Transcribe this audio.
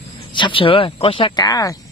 Sắp sửa có xác cá rồi.